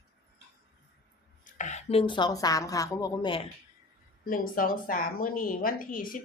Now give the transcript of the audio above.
123ค่ะคุณพ่อคุณแม่ 123มื้อนี้วันที่